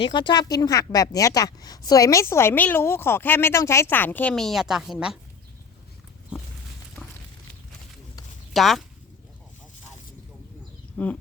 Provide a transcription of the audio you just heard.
นี่เขาชอบกินผักแบบเนี้ยจ้ะ สวยไม่สวยไม่รู้ขอแค่ไม่ต้องใช้สารเคมีอะจ้ะเห็นไหม จ้ะ